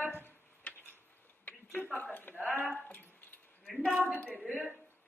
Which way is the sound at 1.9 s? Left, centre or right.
Left.